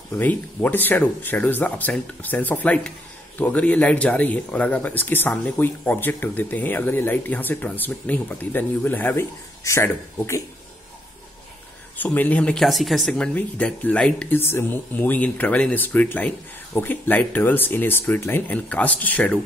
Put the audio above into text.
भाई what is shadow? Shadow is the absence of light. तो अगर ये लाइट जा रही है और अगर आप इसके सामने कोई ऑब्जेक्ट रख देते हैं, अगर ये लाइट यहां से ट्रांसमिट नहीं हो पाती, then you will have a shadow. Okay, so mainly हमने क्या सीखा इस सेगमेंट में, that light is moving in travel in a straight line. Okay, light travels in a straight line and cast shadow.